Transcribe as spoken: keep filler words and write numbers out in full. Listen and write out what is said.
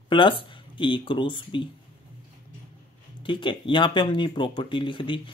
plus A cross B. ठीक है, यहाँ पे हमने प्रॉपर्टी लिख दी।